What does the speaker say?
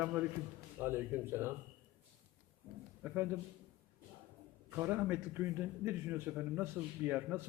Selamünaleyküm. Aleyküm selam. Efendim, Karaahmetli köyünde ne düşünüyorsunuz efendim? Nasıl bir yer? Nasıl